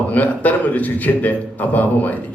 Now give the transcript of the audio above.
അങ്ങനെ അത്തരമൊരു ശിഷ്യന്റെ അഭാവമായിരിക്കും.